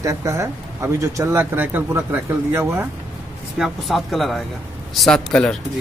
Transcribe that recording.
Type का है, अभी जो चल रहा है क्रैकल, पूरा क्रैकल दिया हुआ है। इसमें आपको 7 कलर आएगा। 7 कलर। जी।